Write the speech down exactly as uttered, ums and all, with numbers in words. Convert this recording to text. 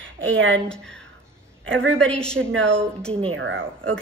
And everybody should know dinero, okay?